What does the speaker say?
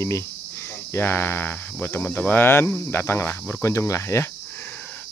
Ini ya, buat teman-teman datanglah, berkunjunglah ya.